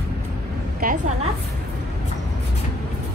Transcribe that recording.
改啥啦？